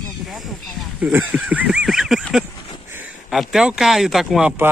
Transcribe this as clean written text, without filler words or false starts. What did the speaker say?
Até o Caio tá com uma pá.